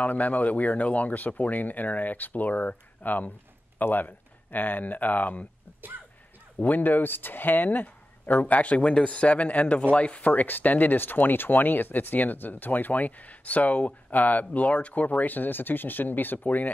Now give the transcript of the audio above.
A memo that we are no longer supporting Internet Explorer 11. And Windows 10, or actually Windows 7 end of life for extended is 2020. It's the end of 2020. So large corporations and institutions shouldn't be supporting it.